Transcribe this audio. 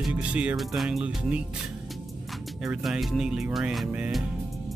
As you can see, everything looks neat. Everything's neatly ran, man.